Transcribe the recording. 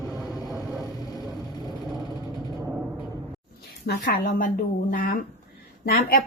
มาค่ะเรามาดูน้ำแอป